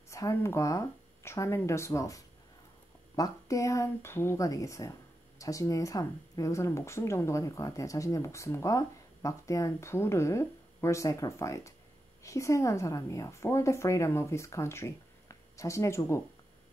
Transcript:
삶과 tremendous wealth, 막대한 부가 되겠어요. 자신의 삶, 여기서는 목숨 정도가 될 것 같아요. 자신의 목숨과 막대한 부를 were sacrificed, 희생한 사람이에요. For the freedom of his country. 자신의 조국,